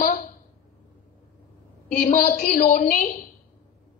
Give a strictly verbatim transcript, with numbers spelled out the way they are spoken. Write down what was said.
Ìmọ̀ kí ló ní?